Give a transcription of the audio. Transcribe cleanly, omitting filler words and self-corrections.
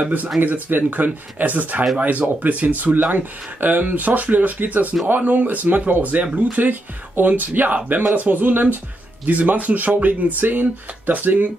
Ein bisschen angesetzt werden können. Es ist teilweise auch ein bisschen zu lang. Schauspielerisch geht das in Ordnung, ist manchmal auch sehr blutig. Und ja, wenn man das mal so nimmt, diese manchen schaurigen Szenen, das Ding.